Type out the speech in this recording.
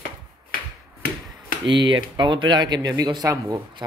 Y vamos a esperar a que mi amigo Samu.